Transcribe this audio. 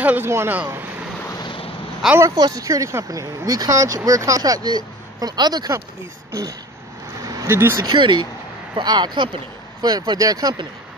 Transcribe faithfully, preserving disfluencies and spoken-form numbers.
Hell is going on? I work for a security company. We con- we're contracted from other companies to do security for our company, for, for their company.